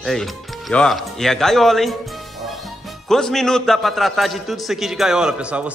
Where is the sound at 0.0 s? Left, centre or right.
Centre.